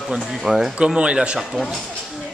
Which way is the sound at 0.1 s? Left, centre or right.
Centre.